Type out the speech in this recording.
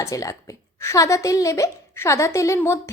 কাজে লাগবে। সাদা তেল নেবে, সাদা তেলের মধ্যে।